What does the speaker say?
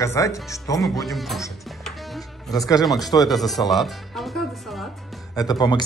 Показать, что мы будем кушать. Расскажи, Макс, что это за салат? Авокадо салат. Это по